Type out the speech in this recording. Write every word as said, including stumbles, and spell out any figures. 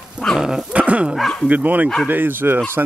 Uh, good morning. Today is uh, Sunday.